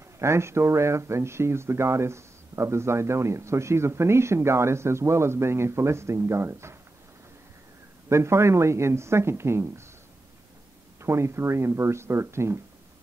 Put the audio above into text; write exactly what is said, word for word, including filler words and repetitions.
Ashtoreth, and she's the goddess of the Zidonians. So she's a Phoenician goddess as well as being a Philistine goddess. Then finally in Second Kings twenty-three and verse thirteen.